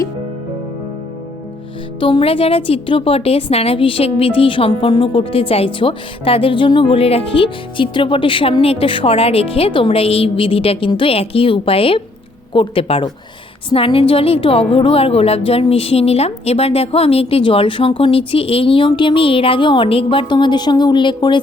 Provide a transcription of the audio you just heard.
তোমরা যারা চিত্রপটে স্নানাভিষেক বিধি সম্পন্ন করতে চাইছো তাদের জন্য বলে রাখি, চিত্রপটের সামনে একটা সরা রেখে তোমরা এই বিধিটা কিন্তু একই উপায়ে করতে পারো। স্নানের জলে একটু অভরু আর গোলাপ জল মিশিয়ে নিলাম। এবার দেখো আমি একটি জল শঙ্খ নিচ্ছি। এই নিয়মটি আমি এর আগে অনেকবার তোমাদের সঙ্গে উল্লেখ করেছি।